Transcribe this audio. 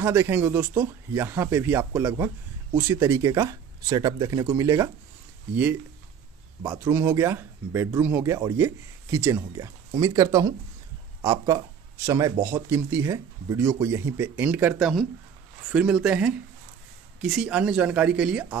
यहाँ देखेंगे दोस्तों, यहाँ पे भी आपको लगभग उसी तरीके का सेटअप देखने को मिलेगा। ये बाथरूम हो गया, बेडरूम हो गया और ये किचन हो गया। उम्मीद करता हूँ आपका समय बहुत कीमती है। वीडियो को यहीं पे एंड करता हूँ। फिर मिलते हैं किसी अन्य जानकारी के लिए।